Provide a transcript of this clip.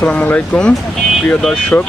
আসসালামু আলাইকুম প্রিয় দর্শক।